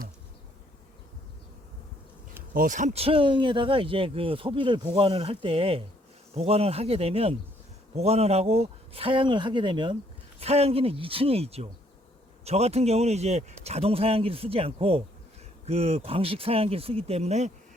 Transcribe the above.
3층에다가 이제 그 소비를 보관을 할 때, 보관을 하게 되면, 보관을 하고 사양을 하게 되면 사양기는 2층에 있죠. 저 같은 경우는 이제 자동 사양기를 쓰지 않고 그 광식 사양기를 쓰기 때문에.